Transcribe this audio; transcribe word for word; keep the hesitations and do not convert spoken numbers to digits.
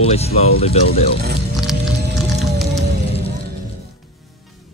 Slowly, slowly build it up.